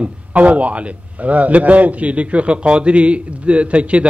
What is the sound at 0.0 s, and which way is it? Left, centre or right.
A man's voice, right.